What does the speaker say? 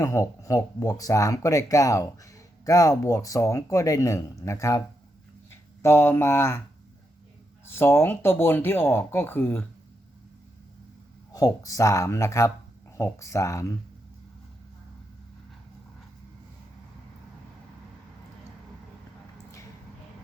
6 6บวก3ก็ได้9 9บวก2ก็ได้1นะครับ ต่อมา 2 ตัวบนที่ออกก็คือ 63 นะครับ 63